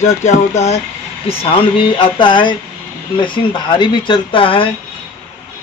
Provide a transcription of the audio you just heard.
क्या होता है कि साउंड भी आता है, मशीन भारी भी चलता है।